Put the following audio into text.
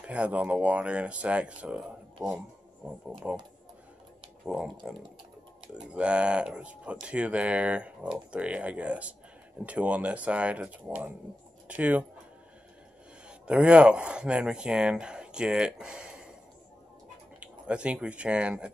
Pads on the water in a sec. So boom, boom, boom, boom, boom, and that. Let's put two there. Well, three, I guess, and two on this side. It's 1, 2. There we go. And then we can get, I think we can.